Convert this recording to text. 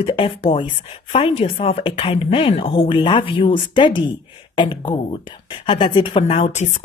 F-boys. Find yourself a kind man who will love you steady and good. That's it for now.